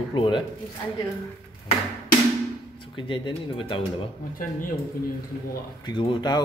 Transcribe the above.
20 dah. It's under. So kejadian ni berapa tahun dah, bang? Macam ni rupanya tengkorak. 30 tahun.